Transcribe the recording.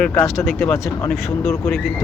কাজটা দেখতে পাচ্ছেন অনেক সুন্দর করে কিন্তু।